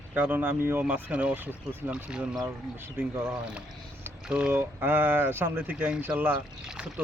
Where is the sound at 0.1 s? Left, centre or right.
Right.